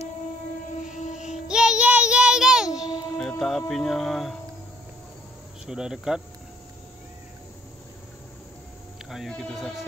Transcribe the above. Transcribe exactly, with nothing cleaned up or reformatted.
Ye ye ye ye. Kereta apinya sudah dekat. Ayo kita saksikan.